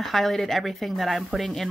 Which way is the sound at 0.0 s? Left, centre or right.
Centre.